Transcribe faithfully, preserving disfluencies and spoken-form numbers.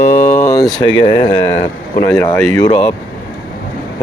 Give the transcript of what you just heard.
전 세계뿐 아니라 유럽.